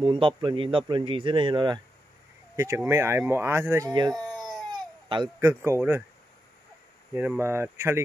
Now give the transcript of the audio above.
Mus nto plaws ntsis nto plaws ntsis xwb no na. Ces tseem me aiv mos ab xwb tab sis yawg tawv kawg nkaus na. Yog no mas tshaj li.